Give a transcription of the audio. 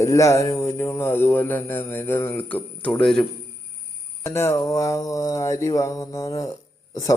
എല്ലാ ആനുകൂല്യങ്ങളും അതുപോലെ തന്നെ നിലനിൽക്കും, തുടരും. തന്നെ അരി വാങ്ങുന്നവന്.